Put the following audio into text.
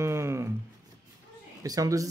Esse é um dos